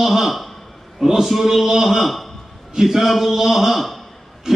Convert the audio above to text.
Allah'a, Resulullah'a, Kitabullah'a.